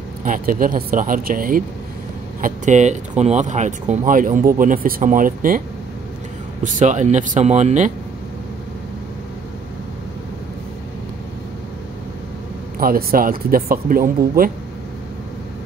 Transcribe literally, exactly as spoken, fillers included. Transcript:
اعتذر، هسه راح ارجع أعيد حتى تكون واضحة عندكم. هاي الانبوبة نفسها مالتنا والسائل نفسه مالنا. هذا السائل تدفق بالانبوبة.